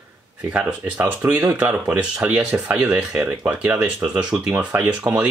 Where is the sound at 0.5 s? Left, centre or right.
Centre.